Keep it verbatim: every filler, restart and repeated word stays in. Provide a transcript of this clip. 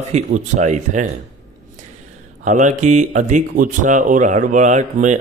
काफ़ी उत्साहित हैं। हालांकि अधिक उत्साह और हड़बड़ाहट में।